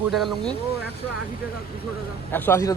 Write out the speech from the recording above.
20 টাকার লুঙ্গি? ও 180 টাকা, 200 টাকা। 180 টাকা।